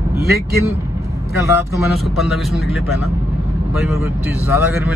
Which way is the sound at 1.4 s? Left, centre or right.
Centre.